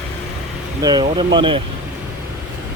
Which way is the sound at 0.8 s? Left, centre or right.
Centre.